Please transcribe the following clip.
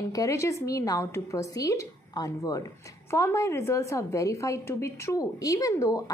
Encourages me now to proceed onward. For my results are verified to be true, even though